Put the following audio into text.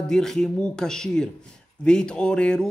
דרחימו כשיר, והתעוררו.